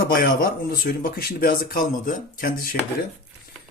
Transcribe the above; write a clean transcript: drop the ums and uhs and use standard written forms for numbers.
Bayağı var. Onu da söyleyeyim. Bakın şimdi beyazlık kalmadı. Kendi şeyleri.